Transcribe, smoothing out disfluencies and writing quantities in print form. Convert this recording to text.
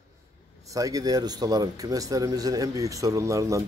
Saygıdeğer ustalarım, kümeslerimizin en büyük sorunlarından